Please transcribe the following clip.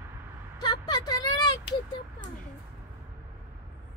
Tappate l'orecchie, tappate.